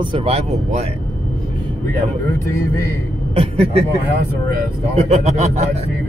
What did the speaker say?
Survival what? We got a new TV. I'm on house arrest. All I gotta do is watch TV.